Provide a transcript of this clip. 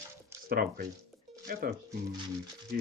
с травкой. Это